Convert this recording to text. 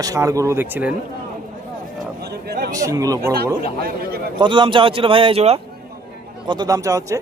ষাঁড় গরু দেখছিলেন, শিংগুলো বড় বড়। কত দাম চাওয়া হচ্ছিল ভাই এই জোড়া? কত দাম চাওয়া হচ্ছে?